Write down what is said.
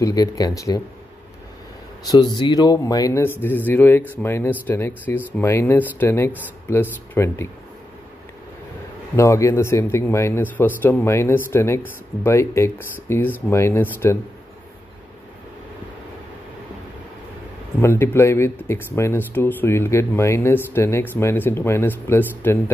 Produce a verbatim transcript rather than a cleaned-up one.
Will get cancelled here. So zero minus, this is zero x minus ten x is minus ten x plus twenty. Now again the same thing, minus first term minus ten x by x is minus ten. Multiply with x minus two, so you'll get minus ten x minus into minus plus ten.